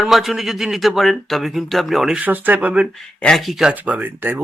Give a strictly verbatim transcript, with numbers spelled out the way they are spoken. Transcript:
মাচুনি যদি নিতে পারেন তবে কিন্তু আপনি অনেক সস্তায় পাবেন, একই কাজ পাবেন। তাই।